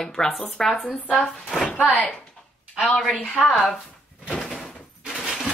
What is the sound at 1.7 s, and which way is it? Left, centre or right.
Speech, left.